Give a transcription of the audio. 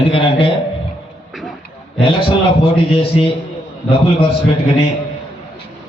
ఎందుకనంటే ఎలక్షన్లో పోటీ చేసి డబ్బులు ఖర్చు పెట్టుకుని.